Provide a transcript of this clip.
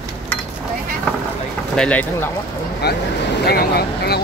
Lệ Thăng Long á. Hả? Thăng Long.